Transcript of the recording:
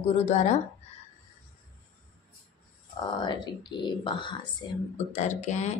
गुरुद्वारा। और ये वहाँ से हम उतर गए हैं।